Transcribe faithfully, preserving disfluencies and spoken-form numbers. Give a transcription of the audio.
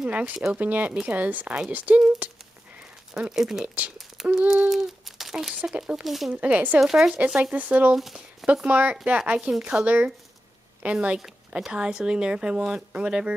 Didn't actually open yet because I just didn't. Let me open it. I suck at opening things. Okay, so first it's like this little bookmark that I can color and like I tie something there if I want or whatever.